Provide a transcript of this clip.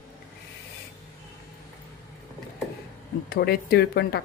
थोडे तीळ पण टाक.